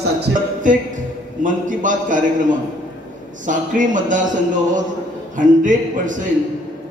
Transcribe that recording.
700 प्रत्येक मन की बात कार्यक्रमात साखळी मतदारसंघ हो 100%.